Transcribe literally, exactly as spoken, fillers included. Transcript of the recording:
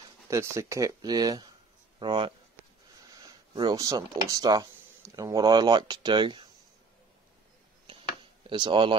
That's the cap there, right? Real simple stuff. And what I like to do is I like